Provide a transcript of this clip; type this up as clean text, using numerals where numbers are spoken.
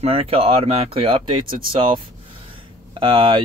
America automatically updates itself.